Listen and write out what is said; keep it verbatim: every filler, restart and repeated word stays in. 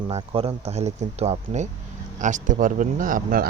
না করেন তাহলে কিন্তু আপনি আসতে পারবেন না আপনার।